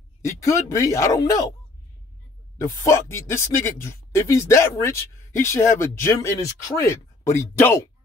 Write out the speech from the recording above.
He could be. I don't know. The fuck? This nigga, if he's that rich, he should have a gym in his crib, but he don't.